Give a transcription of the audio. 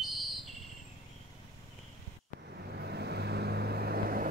(no speech)